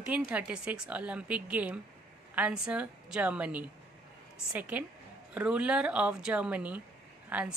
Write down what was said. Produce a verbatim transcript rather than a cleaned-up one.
Nineteen thirty-six Olympic Game? Answer, Germany. Second, ruler of Germany? Answer.